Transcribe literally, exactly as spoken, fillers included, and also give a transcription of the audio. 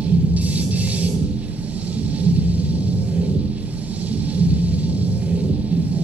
(no speech)